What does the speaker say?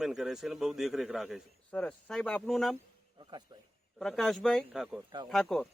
કરે છે અને બહુ દેખરેખ રાખે છે. સરસ. સાહેબ, આપનું નામ? પ્રકાશભાઈ. પ્રકાશભાઈ ઠાકોર. ઠાકોર.